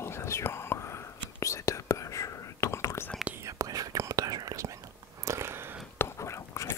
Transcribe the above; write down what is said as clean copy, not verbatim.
L'organisation du setup, je tourne tout le samedi, après je fais du montage la semaine. Donc voilà, je.